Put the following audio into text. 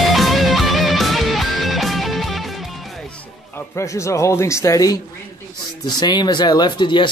Our pressures are holding steady. It's the same as I left it yesterday.